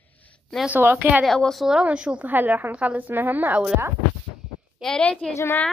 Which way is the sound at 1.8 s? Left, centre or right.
Centre.